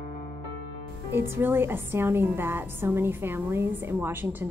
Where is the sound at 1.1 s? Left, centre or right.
Right.